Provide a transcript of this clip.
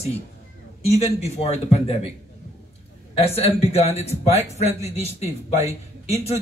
Even before the pandemic. SM began its bike-friendly initiative by introducing